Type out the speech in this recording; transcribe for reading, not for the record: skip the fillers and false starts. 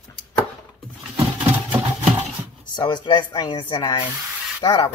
So it's less onions than I thought I